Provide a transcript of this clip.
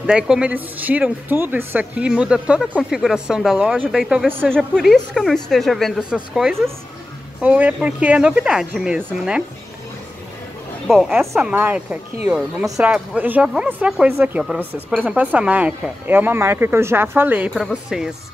Daí como eles tiram tudo isso aqui, muda toda a configuração da loja, daí talvez seja por isso que eu não esteja vendo essas coisas, ou é porque é novidade mesmo, né? Bom, essa marca aqui, ó, já vou mostrar coisas aqui, ó, pra vocês. Por exemplo, essa marca é uma marca que eu já falei pra vocês.